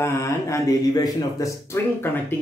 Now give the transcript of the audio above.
And the elevation of the string connecting.